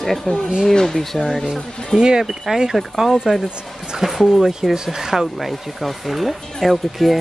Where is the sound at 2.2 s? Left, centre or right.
Centre.